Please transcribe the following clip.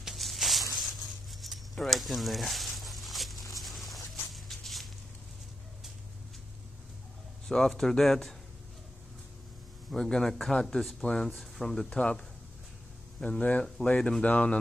Right in there. So after that, we're gonna cut these plants from the top and then lay them down on